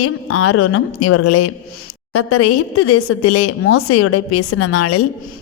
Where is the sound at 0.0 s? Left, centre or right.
Left.